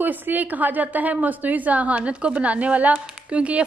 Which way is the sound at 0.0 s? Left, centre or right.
Right.